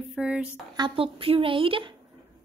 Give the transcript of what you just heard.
First, apple puree.